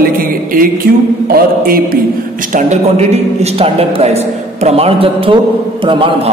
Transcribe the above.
लिखेंगे AQ और AP, standard quantity, standard price, प्रमाण जत्थो, प्रमाण भाव।